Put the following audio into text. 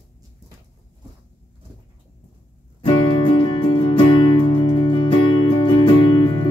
(no speech)